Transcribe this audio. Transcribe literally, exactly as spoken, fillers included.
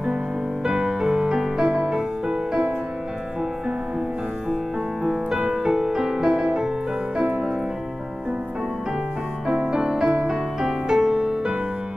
(no speech)